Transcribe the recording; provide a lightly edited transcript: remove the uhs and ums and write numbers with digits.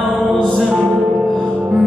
Thousand.